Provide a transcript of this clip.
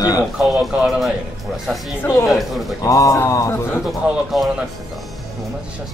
も顔は変わらないよね。ほら、写真みんなで撮るときもさ、ずっと顔が変わらなくてさ、同じ写真。